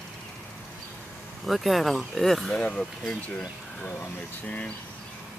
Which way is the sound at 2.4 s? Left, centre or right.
Centre.